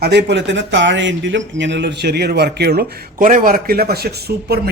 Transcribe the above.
അതേപോലെ തന്നെ താഴെ എൻഡിലും ഇങ്ങനെയുള്ള ഒരു ചെറിയൊരു വർക്കേ ഉള്ളൂ. കുറെ വർക്കില്ല, പക്ഷെ സൂപ്പർ.